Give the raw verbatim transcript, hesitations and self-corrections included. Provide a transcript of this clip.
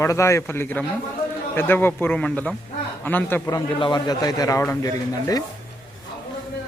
వడదాయపల్లి గ్రామం, పెద్దపప్పూరు మండలం, అనంతపురం జిల్లా వారి జత అయితే రావడం జరిగిందండి.